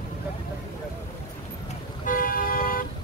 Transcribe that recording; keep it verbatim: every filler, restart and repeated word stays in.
(no speech)